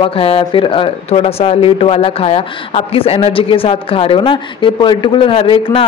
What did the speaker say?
खाया, फिर थोड़ा सा लेट वाला खाया, आप किस एनर्जी के साथ खा रहे हो ना, ये पर्टिकुलर हर एक ना।